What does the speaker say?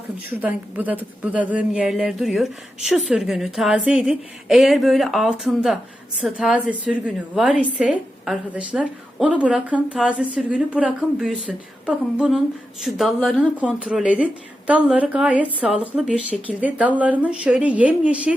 Bakın şuradan budadığım yerler duruyor. Şu sürgünü tazeydi. Eğer böyle altında taze sürgünü var ise arkadaşlar onu bırakın, taze sürgünü bırakın büyüsün. Bakın bunun şu dallarını kontrol edin. Dalları gayet sağlıklı bir şekilde, dallarının şöyle yemyeşil.